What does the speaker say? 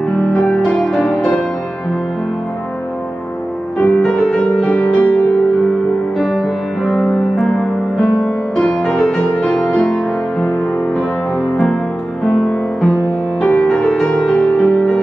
(no speech)